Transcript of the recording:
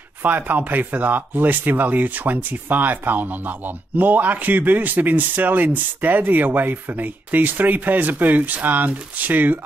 £5 pay for that. Listing value £25 on that one. More Accu boots. They've been selling steady away for me. These three pairs of boots and two